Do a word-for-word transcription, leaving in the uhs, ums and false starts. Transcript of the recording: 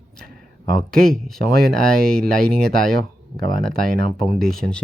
Okay, so ngayon ay lining na tayo. Gawa na tayo ng foundation.